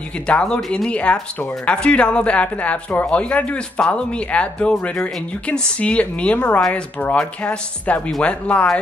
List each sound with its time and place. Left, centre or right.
0.3 s speech: centre